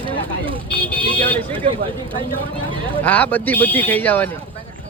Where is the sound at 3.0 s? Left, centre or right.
Centre.